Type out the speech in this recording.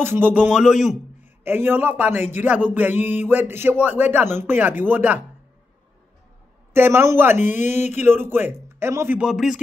Fún gbogbo wọn lóyún. Ẹ̀yin ọlọ́pàá Nàìjíríà, gbogbo ẹ̀yin, ṣé wẹ́dà náà ń pè àbí wọ́dà tẹ máa ń wà ní kí lorúkọ ẹ̀, ẹ mọ́ fi Bobrisky.